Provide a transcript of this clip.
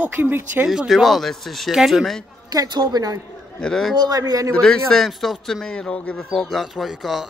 Fucking big chain. You do all this shit to me. Get Toby now. You do? Won't let me anywhere. They do the same stuff to me. I don't give a fuck. That's what you call.